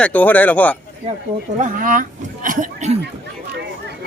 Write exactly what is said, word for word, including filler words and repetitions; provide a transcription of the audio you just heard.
กตัวเท่าใดล่ะพ่อ แยกตัวตัวละหา